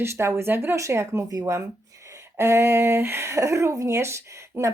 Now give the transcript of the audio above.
Kryształy za grosze, jak mówiłam. Również na